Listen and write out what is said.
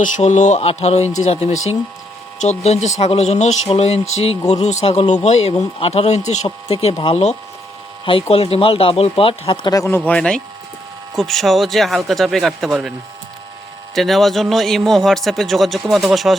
16, 18 ইঞ্চি জাতি মেশিন। 14 ইঞ্চি ছাগলের জন্য 16 ইঞ্চি গরু ছাগল উভয় এবং 18 ইঞ্চি সবথেকে ভালো হাই কোয়ালিটি মাল, ডাবল পার্ট, হাত কাটার কোনো ভয় নাই, খুব সহজে হালকা চাপে কাটতে পারবেন। এটা নেওয়ার জন্য ইমো হোয়াটসঅ্যাপে যোগাযোগ করবেন অথবা সরাসরি।